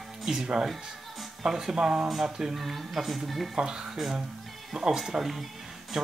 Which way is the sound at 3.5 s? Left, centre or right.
Centre.